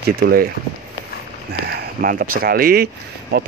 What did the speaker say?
Gitu le. Nah, mantap sekali. Mobil.